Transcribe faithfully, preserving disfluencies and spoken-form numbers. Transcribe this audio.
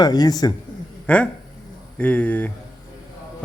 İyisin. He? İyi.